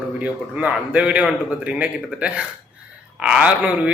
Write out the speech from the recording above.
ஒரு வீடியோ போட்டிருந்தோம். அந்த வீடியோ வந்துட்டு பார்த்தீங்கன்னா கிட்டத்தட்ட 600.